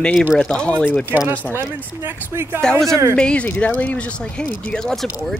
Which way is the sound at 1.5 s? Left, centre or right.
Right.